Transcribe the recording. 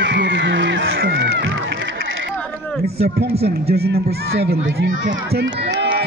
Beautiful strike. Mr. Pongson, jersey number 7, the team captain.